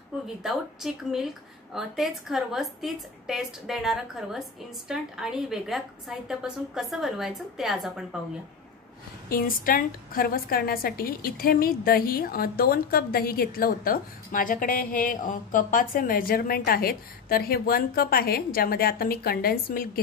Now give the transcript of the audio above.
Without चिक milk तेच खरवस, तीच टेस्ट देणारं खरवस इन्स्टंट आणि वेगळ्या साहित्यापासून कसं बनवायचं ते आज आपण पाहूया. इन्स्टंट खरवस करण्यासाठी इथे मी दही 2 कप दही घेतलं होतं. माझ्याकडे हे कपाचे मेजरमेंट आहेत, तर हे 1 कप आहे ज्यामध्ये आता मी कंडेन्स मिल्क.